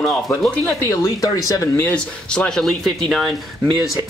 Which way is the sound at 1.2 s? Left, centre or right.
Left.